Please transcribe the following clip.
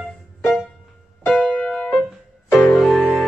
(no speech)